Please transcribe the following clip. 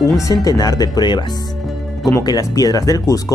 Un centenar de pruebas, como que las piedras del Cusco.